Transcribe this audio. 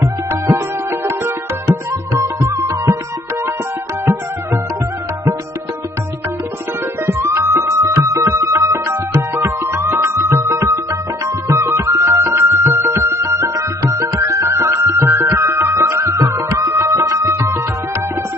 (no speech)